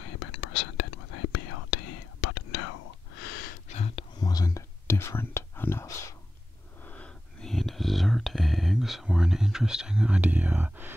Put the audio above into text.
Been presented with a BLT, but no, that wasn't different enough. The dessert eggs were an interesting idea.